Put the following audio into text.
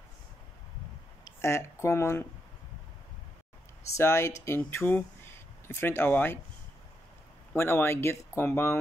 A common site in two different OI. One OI give compound.